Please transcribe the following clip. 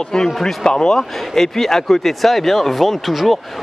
nuits ou plus par mois. Et puis à côté de ça, eh bien, vendre toujours.